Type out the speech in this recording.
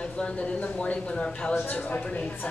I've learned that in the morning when our palates are open and